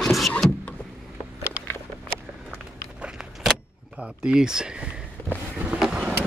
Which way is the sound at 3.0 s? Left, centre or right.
Centre.